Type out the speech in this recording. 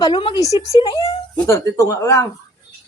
Palo mag-isip sila ya. Kung 32 nga lang.